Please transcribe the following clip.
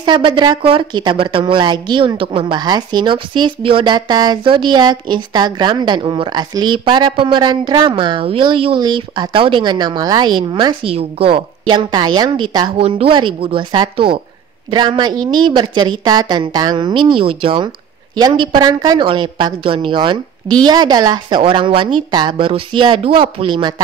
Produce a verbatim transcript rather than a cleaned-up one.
Sahabat Drakor, kita bertemu lagi untuk membahas sinopsis, biodata, zodiak, Instagram, dan umur asli para pemeran drama Will You Live atau dengan nama lain Must You Go yang tayang di tahun dua ribu dua puluh satu. Drama ini bercerita tentang Min Yoo Jong yang diperankan oleh Park Joon Yeon. Dia adalah seorang wanita berusia dua puluh lima